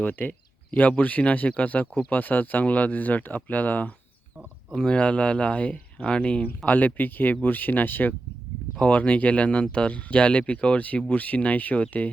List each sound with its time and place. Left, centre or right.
0.0 s speech: left
4.9 s speech: left
6.7 s speech: left
8.8 s speech: left